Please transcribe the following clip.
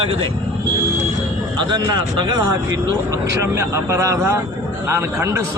ಆಗದೆ ಅದನ್ನು ತೆಗೆದುಹಾಕಿದ್ದು ಅಕ್ಷಮ್ಯ ಅಪರಾಧ. ನಾನು ಖಂಡಿಸ್ತಾ.